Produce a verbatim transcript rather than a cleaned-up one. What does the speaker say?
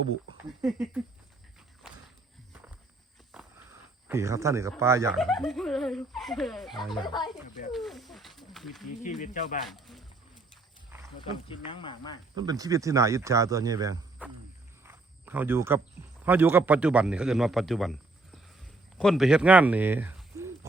บุ นี่ครับท่านนี่กับปลาอย่าง ปลาอย่าง แบบ วิถีชีวิตเจ้าบ้าน ไม่ต้องคิดหยังมากมาย มันเป็นชีวิตที่น่าอิจฉาตัวนี้แบง อืม เฮาอยู่กับเฮาอยู่กับปัจจุบันนี่เขาเรียกว่าปัจจุบัน คนไปเฮ็ดงานนี่